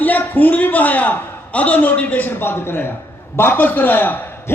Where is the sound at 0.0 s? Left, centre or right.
Left.